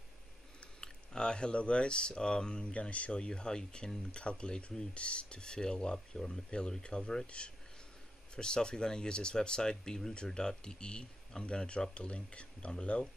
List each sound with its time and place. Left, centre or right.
0.7 s speech: centre